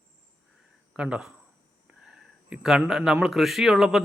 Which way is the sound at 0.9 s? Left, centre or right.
Centre.